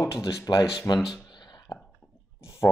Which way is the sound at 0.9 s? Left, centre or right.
Left.